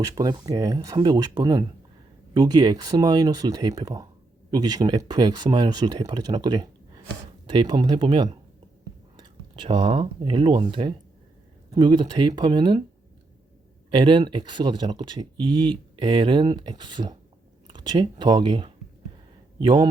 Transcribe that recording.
50번 해볼게. 350번은 여기 x-를 대입해봐. 여기 지금 fx-를 대입하랬잖아. 그지? 대입 한번 해보면, 자, 1로 간대. 그럼 여기다 대입하면은 lnx가 되잖아. 그치? 2lnx. 그치? 더하기 0.